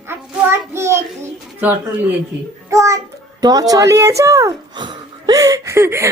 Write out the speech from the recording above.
চটো নিয়েছি। টর্চও নিয়েছ?